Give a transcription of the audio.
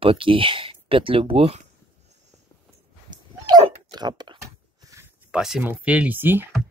Pas qu'il pète le bois. Trap. Passer mon fil ici.